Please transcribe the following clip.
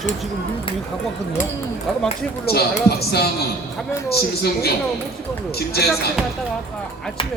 저 지금 이거 갖고 왔거든요. 나도 맞춰 보려고. 자, 박상훈, 심승종, 김재상. 갔다가 아까 아침에.